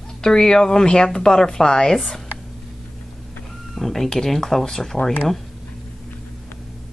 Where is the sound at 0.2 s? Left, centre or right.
Centre.